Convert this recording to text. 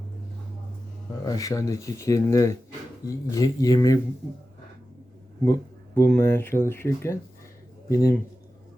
Aşağıdaki kediler yemek bulmaya çalışırken benim.